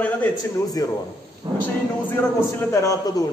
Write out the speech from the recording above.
പറയുന്നത് H new zero ആണ്. പക്ഷേ ഈ ന്യൂ സീറോ ക്വസ്റ്റ്യനിൽ തരാത്തത്.